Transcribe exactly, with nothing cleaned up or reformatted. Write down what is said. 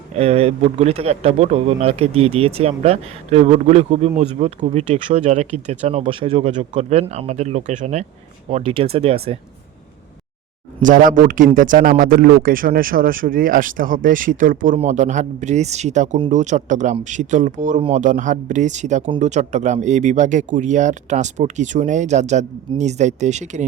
বোটগুলি থেকে একটা বোট ওনাকে দিয়ে দিয়েছি আমরা। তো এই বোটগুলি খুবই মজবুত, খুবই টেকসই। যারা কিনতে চান অবশ্যই যোগাযোগ করবেন, আমাদের লোকেশনে ও ডিটেলসে দেওয়া আছে। যারা বোট কিনতে চান আমাদের লোকেশনে সরাসরি আসতে হবে শীতলপুর মদনহাট ব্রিজ, সীতাকুণ্ড, চট্টগ্রাম। শীতলপুর মদনহাট ব্রিজ, সীতাকুণ্ড, চট্টগ্রাম। এই বিভাগে কুরিয়ার ট্রান্সপোর্ট কিছু নেই, যার যার নিজ দায়িত্বে এসে কিনে।